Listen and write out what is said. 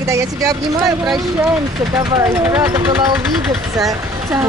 Да, я тебя обнимаю, прощаемся, давай. Рада была увидеться.